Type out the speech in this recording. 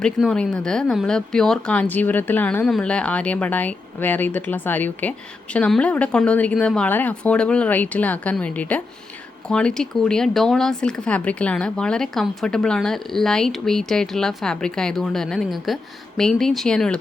Fabric എന്ന് പറയുന്നത് നമ്മൾ പ്യുവർ കാഞ്ചീപുരത്തിലാണ് നമ്മളുടെ ആര്യ ബഡായി വെയർ ചെയ്തിട്ടുള്ള സാരിയൊക്കെ. പക്ഷെ നമ്മളിവിടെ കൊണ്ടുവന്നിരിക്കുന്നത് വളരെ അഫോർഡബിൾ റേറ്റിലാക്കാൻ വേണ്ടിയിട്ട് ക്വാളിറ്റി കൂടിയ ഡോള സിൽക്ക് ഫാബ്രിക്കിലാണ്. വളരെ കംഫർട്ടബിളാണ്, ലൈറ്റ് വെയിറ്റ് ആയിട്ടുള്ള ഫാബ്രിക് ആയതുകൊണ്ട് തന്നെ നിങ്ങൾക്ക് മെയിൻറ്റെയിൻ ചെയ്യാനും.